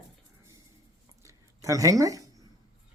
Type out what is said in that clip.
Tam hengmei.